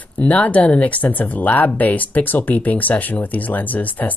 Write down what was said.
Not done an extensive lab-based pixel peeping session with these lenses,